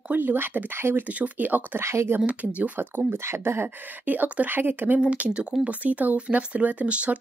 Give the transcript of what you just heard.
كل واحدة بتحاول تشوف إيه أكتر حاجة ممكن ضيوفها تكون بتحبها، إيه أكتر حاجة كمان ممكن تكون بسيطة وفي نفس الوقت مش شرط.